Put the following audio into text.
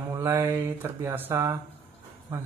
Mulai terbiasa.